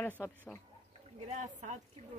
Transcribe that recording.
Olha só, pessoal. Engraçado que do